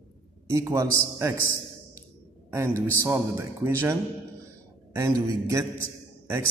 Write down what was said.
equals x, and we solve the equation and we get x.